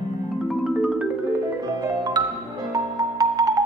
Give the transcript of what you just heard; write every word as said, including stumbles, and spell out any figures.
(no speech)